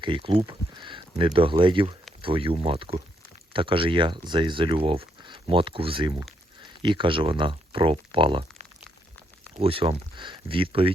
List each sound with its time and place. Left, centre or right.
0.0 s speech: centre